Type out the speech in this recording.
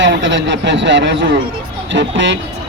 ఉంటుందని చెప్పేసి ఆ రోజు చెప్పి.